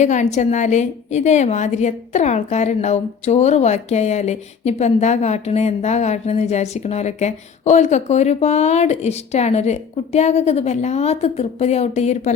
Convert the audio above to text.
കാണിച്ചെന്നാൽ ഇതേമാതിരി എത്ര ആൾക്കാരുണ്ടാവും ചോറ് ബാക്കിയായാൽ ഇനിയിപ്പോൾ എന്താ കാട്ടണേ എന്താ കാട്ടണെന്ന് വിചാരിച്ചിരിക്കണവരൊക്കെ. ഓൽക്കൊക്കെ ഒരുപാട് ഇഷ്ടമാണ്. ഒരു കുട്ടികൾക്കൊക്കെ ഇത് വല്ലാത്ത തൃപ്തിയാവട്ടെ ഈ ഒരു.